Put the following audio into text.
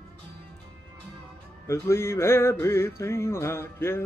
Let's leave everything like yesterday.